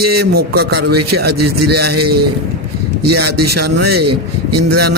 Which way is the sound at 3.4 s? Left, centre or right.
Right.